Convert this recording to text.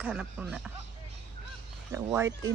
Hanap muna. The white.